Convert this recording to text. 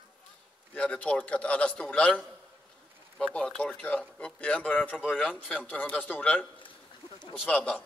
Vi hade torkat alla stolar. Det var bara att torka upp igen, börja från början, 1500 stolar och svabba.